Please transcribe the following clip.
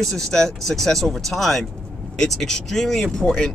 Success over time, it's extremely important.